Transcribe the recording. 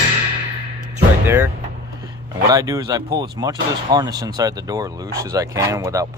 It's right there. And what I do is I pull as much of this harness inside the door loose as I can without